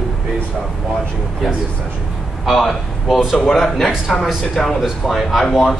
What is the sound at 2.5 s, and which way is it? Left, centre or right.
A man's voice, centre.